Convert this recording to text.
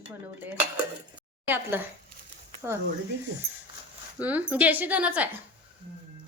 बनवले यातलं. हो. देशी धनच आहे.